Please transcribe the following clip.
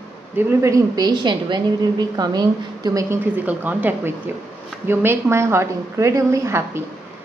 They will be very impatient when you will be coming to making physical contact with you. You make my heart incredibly happy.